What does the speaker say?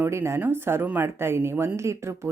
ನೋಡಿ, ನಾನು ಸರ್ವ್ ಮಾಡ್ತಾಯಿದ್ದೀನಿ. 1 ಲೀಟ್ರ್.